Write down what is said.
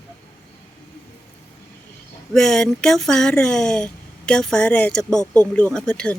แหวนแก้วฟ้าแร แก้วฟ้าแรจากบ่อโป่งหลวงอำเภอเถิน